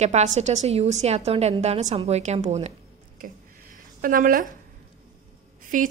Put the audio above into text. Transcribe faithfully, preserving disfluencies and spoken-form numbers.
Capacitors use ചെയ്യാത്തതുകൊണ്ട് എന്താണ് സംഭവിക്കാൻ പോകുന്നത്? ഓക്കെ, അപ്പം നമ്മൾ.